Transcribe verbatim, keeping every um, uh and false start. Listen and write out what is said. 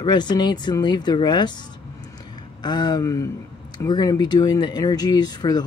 Resonates and leave the rest. Um, we're gonna be doing the energies for the